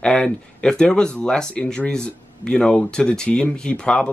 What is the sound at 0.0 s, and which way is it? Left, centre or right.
Speech, centre.